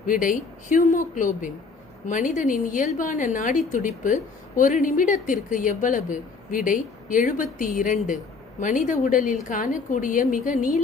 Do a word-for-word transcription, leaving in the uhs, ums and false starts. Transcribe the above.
விடை ஹியூமோகுளோபின். மனிதனின் இயல்பான நாடி துடிப்பு ஒரு நிமிடத்திற்கு எவ்வளவு? விடை எழுபத்தி இரண்டு. மனித உடலில் காணக்கூடிய மிக நீள.